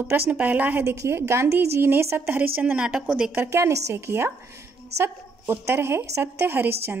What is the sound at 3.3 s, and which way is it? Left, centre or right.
A woman's voice, right.